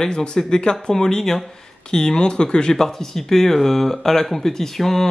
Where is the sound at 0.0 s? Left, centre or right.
Left.